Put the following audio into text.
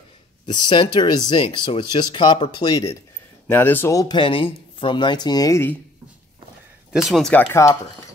The center is zinc, so it's just copper plated. Now this old penny from 1980, this one's got copper.